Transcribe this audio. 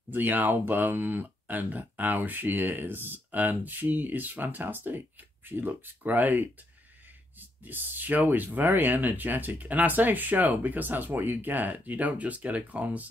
the album and how she is. And she is fantastic. She looks great. This show is very energetic. And I say show because that's what you get. You don't just get a concert.